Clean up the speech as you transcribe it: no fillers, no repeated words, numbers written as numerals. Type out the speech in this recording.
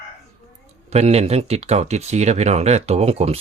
เพิ่นเน้นทั้งติดเก้าติด4เด้อพี่น้องเด้อตัววงกลม